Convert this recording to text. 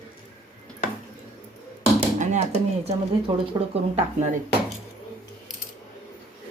आणि आता मी ह्याच्यामध्ये थोडं थोडं करून टाकणार आहे.